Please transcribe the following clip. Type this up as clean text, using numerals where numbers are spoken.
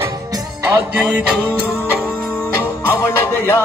ಆಜ್ಞೆಯಿತು ಅವಳದೆಯ.